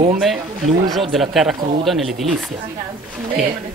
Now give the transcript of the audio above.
Come l'uso della terra cruda nell'edilizia, che